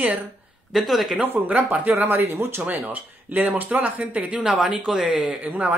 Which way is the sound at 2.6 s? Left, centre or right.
Right.